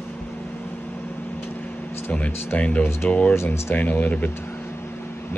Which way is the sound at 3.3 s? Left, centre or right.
Left.